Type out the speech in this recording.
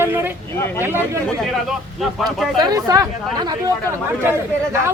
ನೋಡಿ. ಸರಿ ಸರ್, ನಾನು ಅದು ಹೇಳ್ತೇನೆ. ನಾವು.